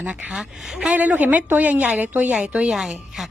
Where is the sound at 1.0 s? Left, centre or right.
Right.